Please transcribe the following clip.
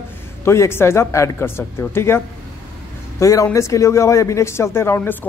तो ये एक्सरसाइज आप ऐड कर सकते हो, ठीक है। तो ये राउंडनेस के लिए हो गया भाई। अभी नेक्स्ट चलते हैं राउंडनेस।